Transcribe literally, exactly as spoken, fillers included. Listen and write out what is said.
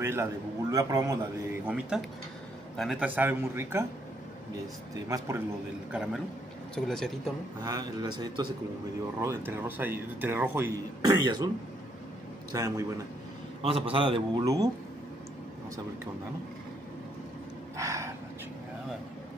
La de Bubulubu, ya probamos la de gomita. La neta sabe muy rica. Este, más por lo del caramelo. Su glaseadito, ¿no? Ajá, el glaseadito hace como medio ro entre rosa y entre rojo y, y azul. Sabe muy buena. Vamos a pasar a la de Bubulubu. Vamos a ver qué onda, ¿no? Ah, la chingada.